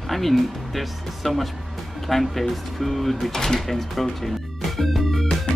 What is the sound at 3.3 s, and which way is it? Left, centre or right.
Speech, centre.